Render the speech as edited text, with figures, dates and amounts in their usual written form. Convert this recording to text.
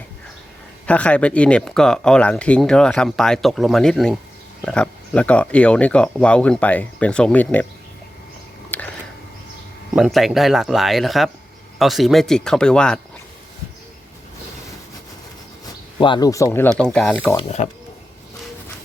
ถ้าใครเป็นอีเน็บก็เอาหลังทิ้งแล้วทำปลายตกลงมานิดนึงนะครับ แล้วก็เอวนี่ก็เว้าขึ้นไปเป็นทรงมีดเหน็บ มันแต่งได้หลากหลายนะครับ เอาสีเมจิกเข้าไปวาด รูปทรงที่เราต้องการก่อนนะครับ